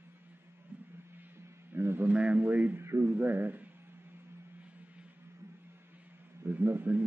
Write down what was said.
And if a man wades through that, there's nothing